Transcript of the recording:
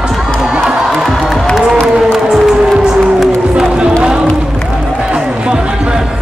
What's up, Noel? Funky Fresh.